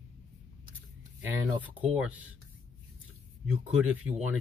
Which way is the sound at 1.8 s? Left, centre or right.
Centre.